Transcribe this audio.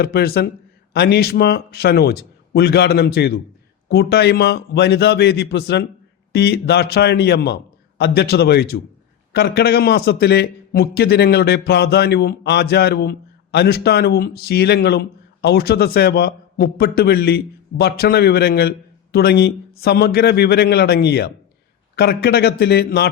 Chairperson Aneeshma Shanoj ഉദ്ഘാടനം ചെയ്തു. കൂട്ടായ്മ വനിതാവേദി പ്രസിഡന്റ് ടി ദാക്ഷായണിയമ്മ അധ്യക്ഷത വഹിച്ചു. കർക്കിടക മാസത്തിലെ മുഖ്യദിനങ്ങളുടെ പ്രാധാന്യവും ആചാരവും അനുഷ്ഠാനവും ശീലങ്ങളും ഔഷധസേവ, മുപ്പട്ട് വെള്ളി, ഭക്ഷണ വിവരങ്ങൾ തുടങ്ങി സമഗ്ര വിവരങ്ങളടങ്ങിയ കർക്കിടകത്തിലെ.